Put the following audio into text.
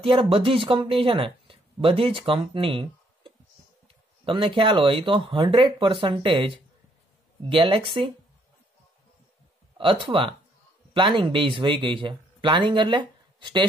અત્યારે બધી જ કંપની છે ને, બધી જ કંપની તમને ખ્યાલ હોય તો 100% ગેલેક્સી અથવા પ્લાનિંગ બેઝ વહી ગઈ છે. પ્લાનિંગ એટલે.